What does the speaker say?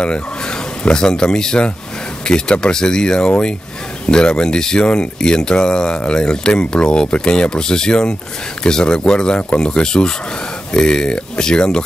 La Santa Misa, que está precedida hoy de la bendición y entrada al templo o pequeña procesión que se recuerda cuando Jesús, llegando a